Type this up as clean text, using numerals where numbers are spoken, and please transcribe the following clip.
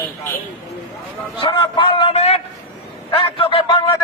সারা parliament একযোগে বাংলাদেশ।